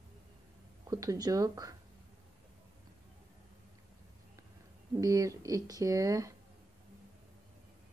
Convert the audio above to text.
Kutucuk. 1 2.